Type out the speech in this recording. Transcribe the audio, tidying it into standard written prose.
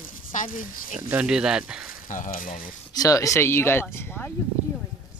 Savage. Don't do that. Haha, lol. So you guys. Why are you videoing us?